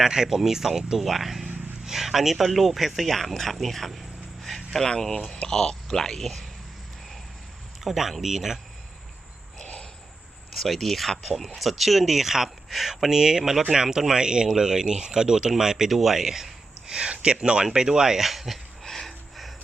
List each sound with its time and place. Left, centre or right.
0.0 s speech: centre
7.9 s speech: centre
9.6 s cricket: left
10.5 s speech: centre
16.8 s speech: right
18.3 s a sound: centre